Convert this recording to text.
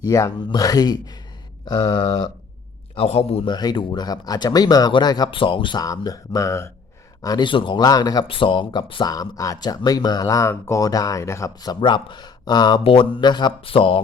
ยังไม่ เอาข้อมูลมาให้ดูนะครับ อาจจะไม่มาก็ได้ครับ 2 3นะมา ในส่วนของล่างนะครับ 2 กับ 3 อาจจะไม่มาล่างก็ได้นะครับสำหรับ บนนะครับ